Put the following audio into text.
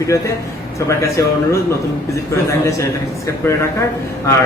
ভিডিওতে। সবার কাছে অনুরোধ, নতুন ভিজিট করে থাকলে চ্যানেলটাকে সাবস্ক্রাইব করে রাখার। আর।